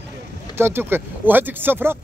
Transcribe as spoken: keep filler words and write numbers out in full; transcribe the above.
تاتوك. وهذيك الصفراء؟